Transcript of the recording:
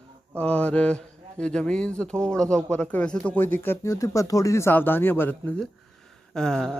और ये ज़मीन से थोड़ा सा ऊपर रखे, वैसे तो कोई दिक्कत नहीं होती, पर थोड़ी सी सावधानियाँ बरतने से।